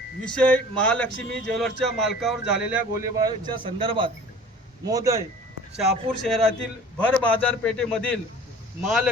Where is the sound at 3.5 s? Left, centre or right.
Right.